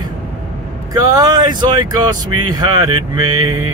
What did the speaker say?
Guys like us, we had it made.